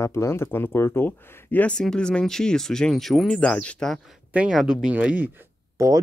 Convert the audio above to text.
Na planta, quando cortou. E é simplesmente isso, gente, umidade, tá? Tem adubinho aí? Pode.